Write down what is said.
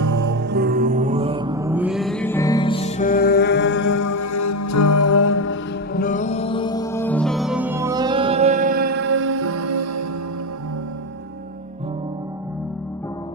Remember when we said we don't know the way?